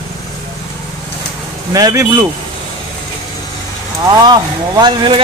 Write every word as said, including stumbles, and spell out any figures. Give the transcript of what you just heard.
Navy blue. हाँ, mobile मिल गया।